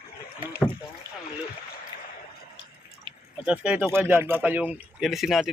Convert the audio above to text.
Atras ka dito, kuya dyan, baka yung ilisin natin.